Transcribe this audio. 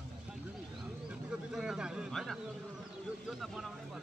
होइन, यो त बनाउनै पर्छ।